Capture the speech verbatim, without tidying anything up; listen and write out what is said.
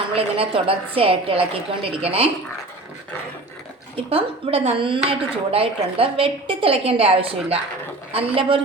നമ്മളിങ്ങനെ തുടർച്ചയായിട്ട് ഇളക്കിക്കൊണ്ടിരിക്കണേ. ഇപ്പം ഇവിടെ നന്നായിട്ട് ചൂടായിട്ടുണ്ട്. വെട്ടി തിളയ്ക്കേണ്ട ആവശ്യമില്ല, നല്ലപോലെ.